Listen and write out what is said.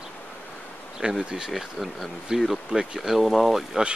En het is echt een wereldplekje helemaal. Als